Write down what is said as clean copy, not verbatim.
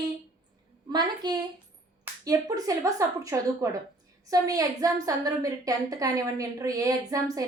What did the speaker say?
మనకి ఎప్పుడు సిలబస్ అప్పుడు చదువుకోవడం. సో మీ ఎగ్జామ్స్ అందరూ మీరు 10th కానివ్వండి, ఇంటర్ ఏ ఎగ్జామ్స్ అయినా.